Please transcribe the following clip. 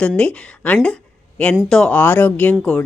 And ఎంతో ఆరోగ్యం కూడా.